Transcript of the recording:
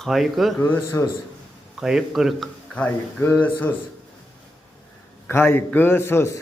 Kaygı, Gısız. Kaygırık. Kaygısız. Kaygısız.